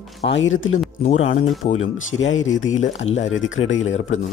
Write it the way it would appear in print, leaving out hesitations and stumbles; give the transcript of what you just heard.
1000-ൽ 100 ആണുങ്ങൾ പോലും ശരിയായ രീതിയിൽ അല്ല രതിക്രീഡയിൽ ഏർപ്പെടുന്നത്.